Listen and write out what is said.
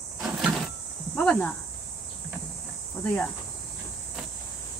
먹었나? 어더야.